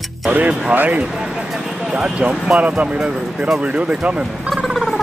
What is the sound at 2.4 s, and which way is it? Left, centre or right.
Speech, centre.